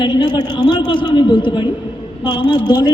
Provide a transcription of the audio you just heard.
জানি না, বাট আমার কথা আমি বলতে পারি বা আমার দলের।